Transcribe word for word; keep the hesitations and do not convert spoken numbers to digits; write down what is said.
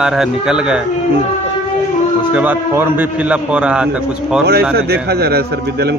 है, निकल गए। उसके बाद फॉर्म भी फिलअप हो रहा था, कुछ फॉर्म और ऐसा देखा जा रहा है सर विद्यालय में।